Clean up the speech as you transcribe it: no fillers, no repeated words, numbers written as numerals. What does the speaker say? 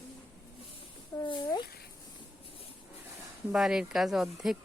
বাড়ির কাজ অর্ধেক।